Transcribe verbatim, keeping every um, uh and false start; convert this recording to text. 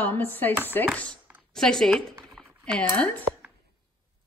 It's size six, size eight, and